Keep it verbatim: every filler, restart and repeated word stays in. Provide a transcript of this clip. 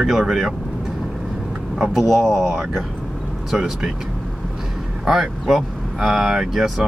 Regular video. A vlog, so to speak. All right, well, I guess I'm